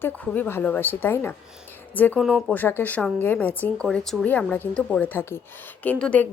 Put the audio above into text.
খুবই ভালোবাসি, তাই না? যে কোনো পোশাকের সঙ্গে ম্যাচিং করে চুড়ি আমরা কিন্তু পরে থাকি। কিন্তু।